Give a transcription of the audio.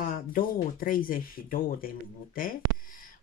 2:32 de minute.